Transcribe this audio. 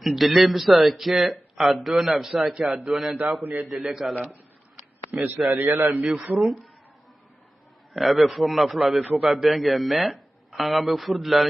Délai bɛ se ka kɛ a dɔɔnin, a bɛ se ka kɛ a dɔɔnin tɛ, a kɔni ye délai k'a la. Misaliya la, n b'i furu, a bɛ furu nafolo, a bɛ fɔ ka bɛn kɛ, mais an ka bɛ furu dilan.